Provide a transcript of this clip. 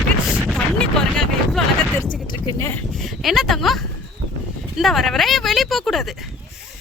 தண்ணி பாருங்க, அங்கே எவ்வளோ அழகாக தெரிஞ்சுக்கிட்டு இருக்குன்னு. என்ன தங்கம், இந்த வர வர வெளியே போகக்கூடாது.